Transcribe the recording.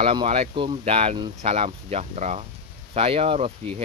Assalamualaikum dan salam sejahtera. Saya Rosdi.